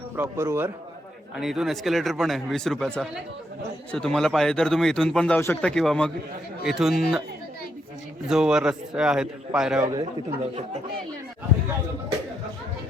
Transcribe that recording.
Proper वर. आणि इथून एस्केलेटर पण आहे 20 रुपयाचा. सो तुम्हाला पाहिजे तर तुम्ही इथून पण जाऊ शकता किंवा मग इथून जो वर रस्ते आहेत, पायऱ्या वगैरे, तिथून जाऊ शकता.